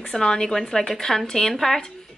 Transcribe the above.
And on you go into like a canteen part.